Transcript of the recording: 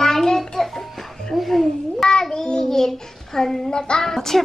나루토 다리길 건너가. 7.